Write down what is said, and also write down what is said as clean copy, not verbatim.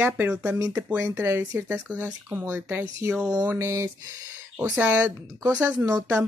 Pero también te pueden traer ciertas cosas como de traiciones, o sea, cosas no tan